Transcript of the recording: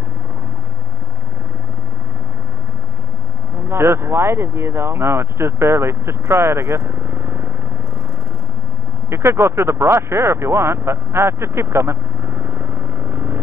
I'm not as wide as you, though. No, it's just barely. Just try it, I guess. You could go through the brush here if you want, but just keep coming.